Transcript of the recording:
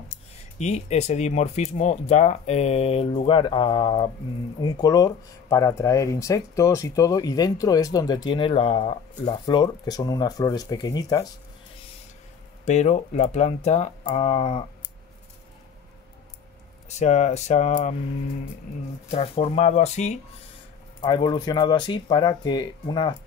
Y ese dimorfismo da lugar a un color para atraer insectos y todo, y dentro es donde tiene la flor, que son unas flores pequeñitas, pero la planta se ha transformado así, ha evolucionado así para que una